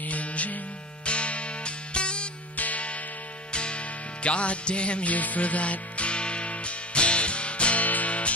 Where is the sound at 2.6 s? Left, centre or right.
Left.